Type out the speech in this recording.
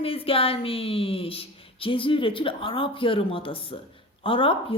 Gelmiş. Ceziretül Arap Yarımadası. Arap.